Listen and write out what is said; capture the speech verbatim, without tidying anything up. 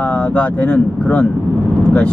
되는 그런, 그러니까.